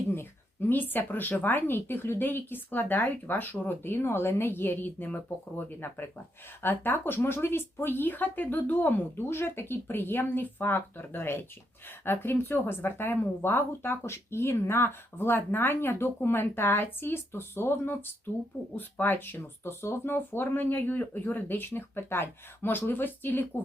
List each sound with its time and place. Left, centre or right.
0.7 s a woman's voice: left